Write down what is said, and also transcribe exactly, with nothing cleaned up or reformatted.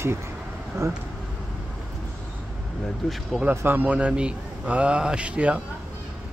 Hein? La douche pour la femme, mon ami. Ah, شتيها.